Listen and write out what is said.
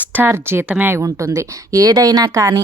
ఇష్టార్జితమే అయి ఉంటుంది. ఏదైనా కానీ.